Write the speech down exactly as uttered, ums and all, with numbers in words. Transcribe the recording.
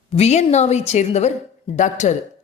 வியன்னாவைச் சேர்ந்தவர் டாக்டர்.